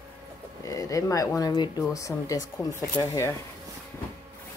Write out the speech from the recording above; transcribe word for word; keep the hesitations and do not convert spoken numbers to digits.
Yeah, they might wanna redo some of this comforter here.